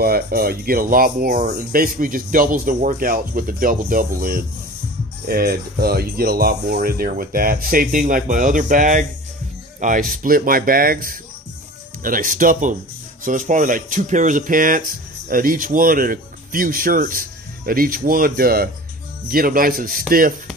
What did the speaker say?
But you get a lot more. It basically just doubles the workouts with the double-double in. And you get a lot more in there with that. Same thing like my other bag. I split my bags and I stuff them. So there's probably like two pairs of pants and each one and a few shirts and each one to get them nice and stiff.